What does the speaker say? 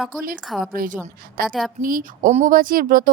সকলের খাওয়া প্রয়োজন। তাতে আপনি অম্বুবাচীর ব্রত।